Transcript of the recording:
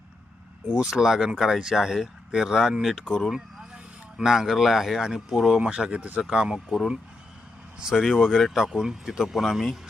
ऊस लागण करायची आहे. ते रान नीट करून नांगरलं आहे आणि पूर्व मशागतीचं कामं करून सरी वगैरे टाकून तिथं पुन्हा मी.